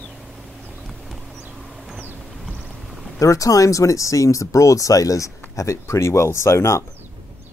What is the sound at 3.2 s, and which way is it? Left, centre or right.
Speech, left.